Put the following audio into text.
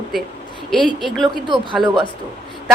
এগুলো কিন্তু ও ভালোবাসতো।